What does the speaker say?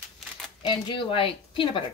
and do like peanut butter.